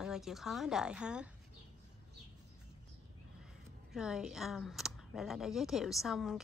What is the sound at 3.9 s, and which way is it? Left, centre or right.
Speech, centre.